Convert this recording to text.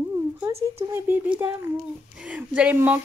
Rositou, mes bébés d'amour. Vous allez me manquer.